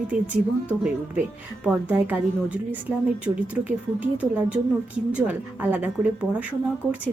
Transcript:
জীবন্ত হয়ে উঠবে। পর্দায় কাজী নজরুল ইসলামের চরিত্রকে ফুটিয়ে তোলার জন্য কিঞ্জল আলাদা করে পড়াশোনাও করছে।